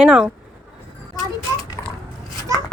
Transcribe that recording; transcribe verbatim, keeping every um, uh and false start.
নাও।